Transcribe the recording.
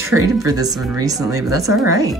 Traded for this one recently, but that's all right.